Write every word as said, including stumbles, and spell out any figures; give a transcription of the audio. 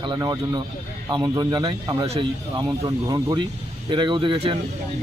খেলা নেওয়ার জন্য আমন্ত্রণ জানাই, আমরা সেই আমন্ত্রণ গ্রহণ করি। এর আগেও দেখেছেন।